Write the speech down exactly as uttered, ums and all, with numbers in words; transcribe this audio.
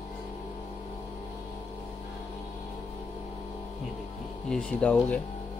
ये देखिए ये सीधा हो गया।